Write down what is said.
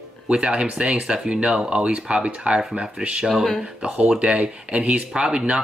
Without him saying stuff, you know, oh, he's probably tired from after the show and the whole day, and he's probably not.